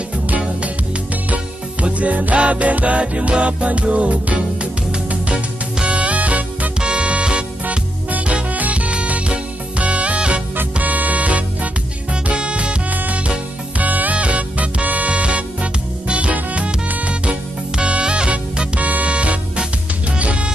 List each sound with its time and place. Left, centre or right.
1.3 s music: right
5.9 s music: right
6.8 s music: right
10.5 s music: right
12.9 s music: right
18.8 s music: right